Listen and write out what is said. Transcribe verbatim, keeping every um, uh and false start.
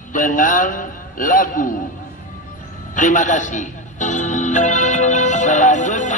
Dengan lagu. Terima kasih. Selanjutnya.